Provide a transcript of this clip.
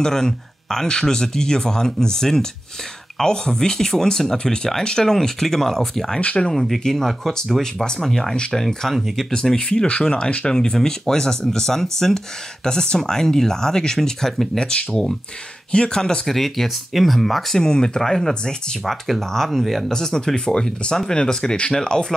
Anderen Anschlüsse, die hier vorhanden sind. Auch wichtig für uns sind natürlich die Einstellungen. Ich klicke mal auf die Einstellungen und wir gehen mal kurz durch, was man hier einstellen kann. Hier gibt es nämlich viele schöne Einstellungen, die für mich äußerst interessant sind. Das ist zum einen die Ladegeschwindigkeit mit Netzstrom. Hier kann das Gerät jetzt im Maximum mit 360 Watt geladen werden. Das ist natürlich für euch interessant, wenn ihr das Gerät schnell aufladet.